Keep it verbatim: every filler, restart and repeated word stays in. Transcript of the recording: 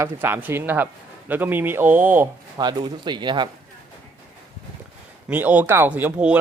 สิบสาม ชิ้นนะครับ แล้วก็มีมีโอพาดูชุดสีนะครับ มีโอเก่าสีชมพู